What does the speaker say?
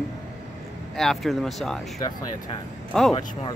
After the massage? Definitely a 10. Oh. Much more.